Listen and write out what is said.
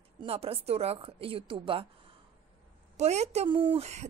на просторах Ютуба. Поэтому